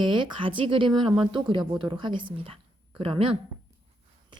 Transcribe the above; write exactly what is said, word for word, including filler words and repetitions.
가지 그림을 한번 또 그려보도록 하겠습니다. 그러면